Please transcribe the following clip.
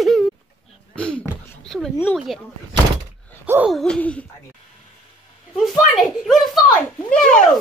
So annoying. Oh. Fight me! You wanna fight? No!